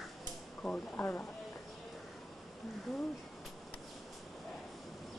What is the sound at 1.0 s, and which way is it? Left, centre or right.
Speech, left.